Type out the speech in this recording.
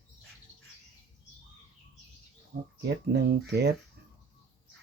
67 17